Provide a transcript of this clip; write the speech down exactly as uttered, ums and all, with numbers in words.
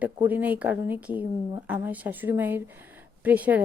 করি না এই কারণে কি আমার শাশুড়ি মায়ের প্রেশার।